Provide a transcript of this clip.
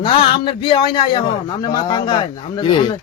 না, আপনার বিয়ে হয় না এখন, আপনি মাথা গাইন। কি রে?